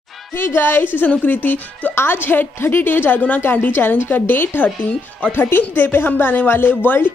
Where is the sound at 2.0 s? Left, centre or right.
Left.